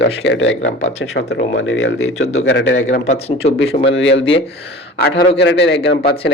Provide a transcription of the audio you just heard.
10 ক্যারেটের 1 গ্রাম পাচ্ছেন 17 Omani Real দিয়ে, 14 ক্যারেটের 1 গ্রাম পাচ্ছেন 24 ওমানি রিয়াল দিয়ে, 18 ক্যারেটের 1 গ্রাম পাচ্ছেন।